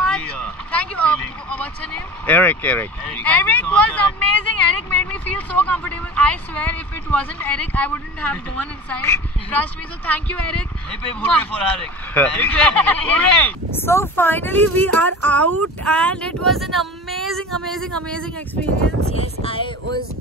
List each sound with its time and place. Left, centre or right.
0.1 s vehicle: centre
2.2 s speech: centre
4.9 s vehicle: centre
5.7 s speech: centre
15.5 s speech: right
15.9 s speech: centre
19.1 s speech: centre